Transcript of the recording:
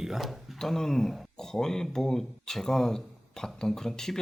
일단은 거의 뭐 제가 봤던 그런 TV.